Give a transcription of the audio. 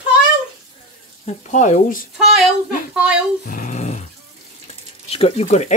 Piles? Piles? Tiles, not piles. You've got it.